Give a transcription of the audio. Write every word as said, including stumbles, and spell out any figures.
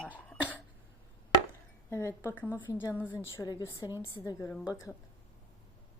Evet, bakın bu fincanınızın şöyle göstereyim, siz de görün bakın.